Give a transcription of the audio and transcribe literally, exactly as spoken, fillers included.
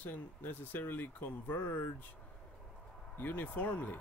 Necessarily converge uniformly.